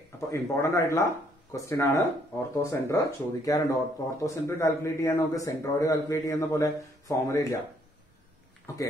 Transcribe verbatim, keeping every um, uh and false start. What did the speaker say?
അപ്പൊ ഇമ്പോർട്ടന്റ് ആയിട്ടുള്ള ക്വസ്റ്റ്യൻ ആണ്. ഓർത്തോ സെന്റർ ചോദിക്കാറുണ്ട്. Ortho centre calculate ചെയ്യാൻ നമുക്ക് സെൻട്രോയിഡ് കാൽക്കുലേറ്റ് ചെയ്യുന്ന പോലെ ഫോർമുല ഇല്ല. ഓക്കെ.